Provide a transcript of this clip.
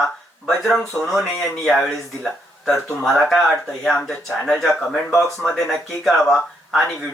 बजरंग सोनवणे यांनी यावेळेस दिला. तर तुम्हाला काय वाटतं हे आमच्या चॅनलच्या कमेंट बॉक्समध्ये नक्की कळवा आणि व्हिडिओ.